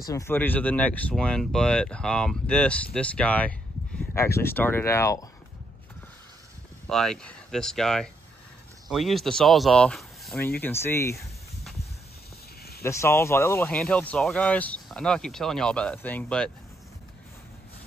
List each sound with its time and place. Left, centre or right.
0.1 s speech: centre
6.9 s speech: centre
12.8 s speech: centre